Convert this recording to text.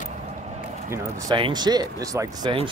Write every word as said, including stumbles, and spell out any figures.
You know, the same shit. It's like the same